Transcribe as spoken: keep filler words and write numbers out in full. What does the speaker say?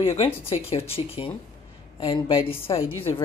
You're going to take your chicken and by the side use a very